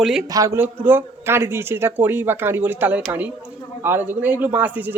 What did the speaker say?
বলি ধারগুলো পুরো কাঁড়ি দিয়েছে, যেটা কড়ি বা কাঁড়ি বলি, তালের কাঁড়ি। আর দেখুন এইগুলো বাঁশ দিয়েছে।